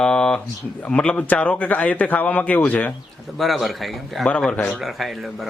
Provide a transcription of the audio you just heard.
મતલબ ચારો કે એ તે ખાવામાં કેવું છે? તો બરાબર ખાય, કેમ કે બરાબર ખાય. પાવડર ખાય એટલે બરાબર.